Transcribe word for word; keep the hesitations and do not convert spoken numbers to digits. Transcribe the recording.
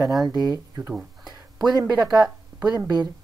Canal de YouTube. Pueden ver acá, pueden ver.